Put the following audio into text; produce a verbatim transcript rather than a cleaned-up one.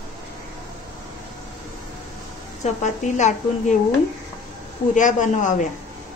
चपाती लाटून घेऊन पुऱ्या बनवाव्या.